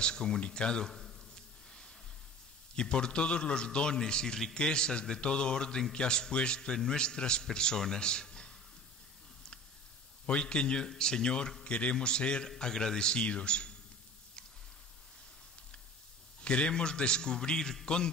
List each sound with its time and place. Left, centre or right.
0.0 s a man's voice: left
2.7 s a man's voice: left
10.2 s a man's voice: left
16.3 s a man's voice: left